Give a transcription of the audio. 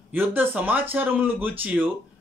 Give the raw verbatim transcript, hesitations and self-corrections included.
యుద్ధ సమాచారములను గూర్చియు.